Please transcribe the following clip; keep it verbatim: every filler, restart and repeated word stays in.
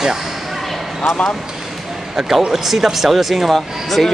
Yeah. 啱啱。誒九 C W 走咗先噶嘛，死。